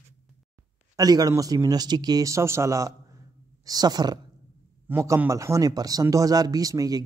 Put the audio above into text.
अलीगढ़ मुस्लिम university के 100 साल सफ़र मुकम्मल होने पर सन 2020 में ये।